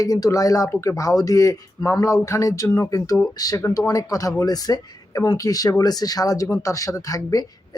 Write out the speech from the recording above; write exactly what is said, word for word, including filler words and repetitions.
কিন্তু লাইলা আপুকে ভাও দিয়ে মামলা উঠানোর জন্য কিন্তু সে কিন্তু অনেক কথা বলেছে এবং কি সে বলেছে সারা জীবন তার সাথে থাকবে।